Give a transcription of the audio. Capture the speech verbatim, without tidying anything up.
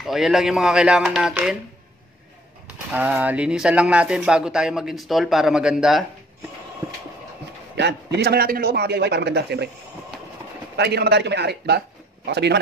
So, ayan lang yung mga kailangan natin. Uh, linisan lang natin bago tayo mag-install para maganda. Yan. Linisan muna natin yung loob mga D I Y para maganda, siyempre. Para hindi naman magalit yung may-ari, di ba? Baka sabihin naman,